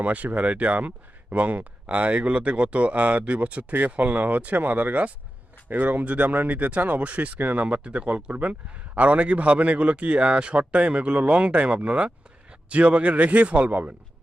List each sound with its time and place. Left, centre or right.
0.0 s a man's voice: right
3.7 s a man's voice: right
7.3 s speech: right
7.6 s a man's voice: right